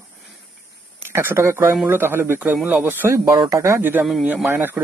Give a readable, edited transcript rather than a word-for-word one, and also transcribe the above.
100 টাকা ক্রয় মূল্য, তাহলে বিক্রয় মূল্য অবশ্যই 12 টাকা যদি আমি মাইনাস করে।